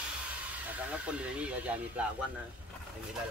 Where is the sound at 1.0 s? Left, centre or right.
Centre.